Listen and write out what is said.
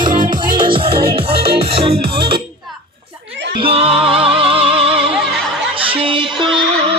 সেই তো।